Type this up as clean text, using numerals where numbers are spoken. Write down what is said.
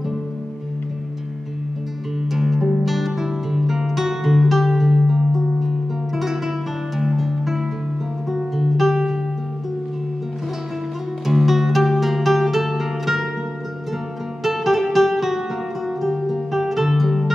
(no speech)